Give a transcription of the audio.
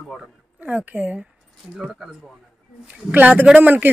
Border. Okay. ఇందులో కూడా colours బాగున్నాయి. క్లాత్ కూడా మనకి.